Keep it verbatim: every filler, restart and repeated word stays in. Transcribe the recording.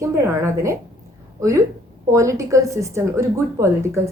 ക്കുമ്പോഴാണ് അതിനെ ഒരു political system, ഒരു ഗുഡ് പൊളിറ്റിക്കൽ.